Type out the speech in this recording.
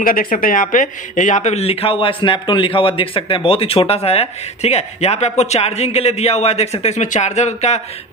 का देख सकते हैं यहाँ पे लिखा हुआ है स्नैपटोन लिखा हुआ देख सकते हैं, बहुत ही छोटा सा है, ठीक है। यहाँ पे आपको चार्जिंग के लिए दिया हुआ है, देख सकते हैं इसमें चार्जर का।